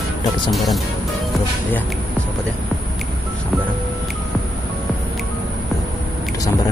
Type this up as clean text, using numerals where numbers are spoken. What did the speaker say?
Dapat sambaran. Tuh ya, sahabat ya. Sambaran. Tuh, ada sambaran.